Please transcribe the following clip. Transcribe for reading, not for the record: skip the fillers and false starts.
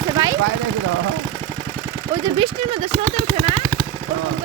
ভাই। বাইরে। ওই যে বৃষ্টির মধ্যে স্রোতে উঠে না, ওরকম।